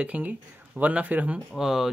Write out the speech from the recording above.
रखेंगे, वरना फिर हम।